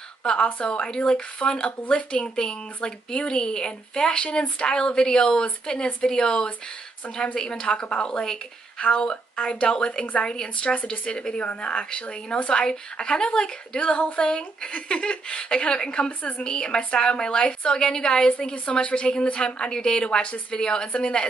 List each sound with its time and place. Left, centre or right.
0.2 s a woman's voice: left
2.2 s a woman's voice: left